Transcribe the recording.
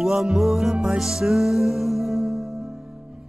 O amor, a paixão.